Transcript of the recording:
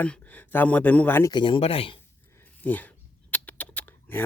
สาวหมวยไปเมื่อวานนี่ก็ยังบ่ได้ นี่ ง